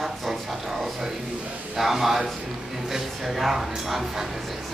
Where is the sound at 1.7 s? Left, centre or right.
Centre.